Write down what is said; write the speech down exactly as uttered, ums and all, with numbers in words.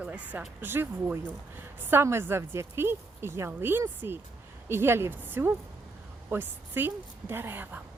Живою саме завдяки ялинці, ялівцю, ось цим деревам.